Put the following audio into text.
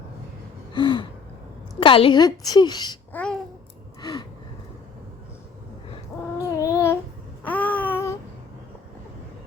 কালি হচ্ছিস?